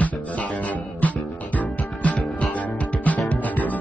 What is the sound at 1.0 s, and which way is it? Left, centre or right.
Music, left.